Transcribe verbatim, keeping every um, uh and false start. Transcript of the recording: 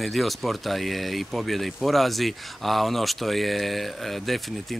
Dio sporta je i pobjede i porazi, a ono što je definitivno